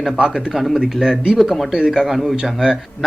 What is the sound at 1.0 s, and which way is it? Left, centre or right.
A man's voice, centre.